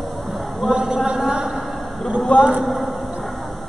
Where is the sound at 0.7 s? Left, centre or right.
Centre.